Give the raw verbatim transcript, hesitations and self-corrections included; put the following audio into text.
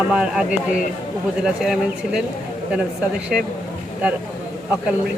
আমার আগে যে উপজেলা চেয়ারম্যান ছিলেন জনাব সাদেক সাহেব, তার অকাল।